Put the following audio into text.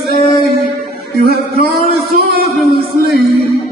You have gone so effortlessly.